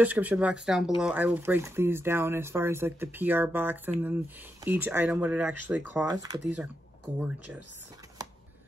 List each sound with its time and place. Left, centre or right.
0.0 s speech: centre